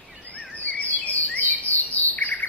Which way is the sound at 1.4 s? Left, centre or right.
Left.